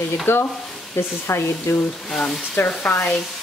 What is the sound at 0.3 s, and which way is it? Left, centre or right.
Speech, left.